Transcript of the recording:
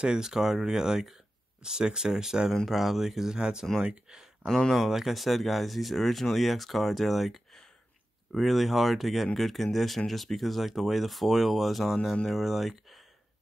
Say this card would get like 6 or 7 probably, because it had some, like, I don't know, like I said, guys, these original EX cards are like really hard to get in good condition just because like the way the foil was on them, they were like